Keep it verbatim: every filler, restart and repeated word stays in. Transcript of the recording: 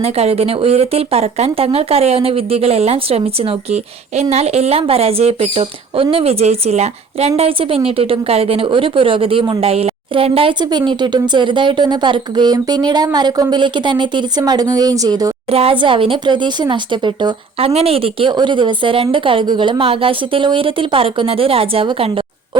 കഴുകന് ഉയരത്തിൽ പറക്കാൻ തങ്ങൾക്കറിയാവുന്ന വിദ്യകളെല്ലാം ശ്രമിച്ചു നോക്കി. എന്നാൽ എല്ലാം പരാജയപ്പെട്ടു. ഒന്നും വിജയിച്ചില്ല. രണ്ടാഴ്ച പിന്നിട്ടിട്ടും കഴുകന് ഒരു പുരോഗതിയും ഉണ്ടായില്ല. രണ്ടാഴ്ച പിന്നിട്ടിട്ടും ചെറുതായിട്ടൊന്ന് പറക്കുകയും പിന്നീട് ആ മരക്കൊമ്പിലേക്ക് തന്നെ തിരിച്ചു മടങ്ങുകയും ചെയ്തു. രാജാവിന് പ്രതീക്ഷ നഷ്ടപ്പെട്ടു. അങ്ങനെയിരിക്കെ ഒരു ദിവസം രണ്ട് കഴുകുകളും ആകാശത്തിൽ ഉയരത്തിൽ പറക്കുന്നത് രാജാവ് കണ്ടു.